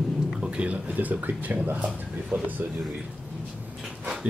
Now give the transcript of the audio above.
Okay, just a quick check on the heart before the surgery.